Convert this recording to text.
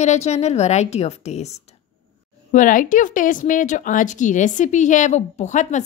मेरा channel variety of taste. Variety of taste में जो आज की रेसिपी है वो बहुत।